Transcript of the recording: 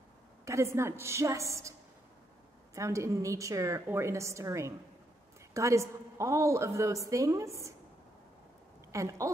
God is not just found in nature or in a stirring. God is all of those things and also.